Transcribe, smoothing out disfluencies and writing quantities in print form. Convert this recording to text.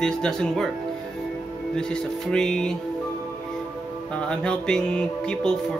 This doesn't work. This is a free, I'm helping people for